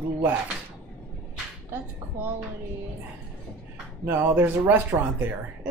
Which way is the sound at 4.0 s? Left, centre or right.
Right.